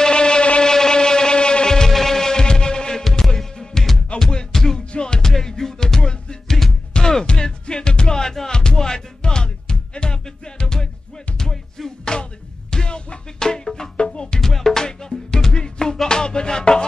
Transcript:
And the place to be. I went to John Jay University. Since kindergarten, I acquired the knowledge. And after that, I went straight to college. Down with the king, just the funky rap singer. The P to the R, but not the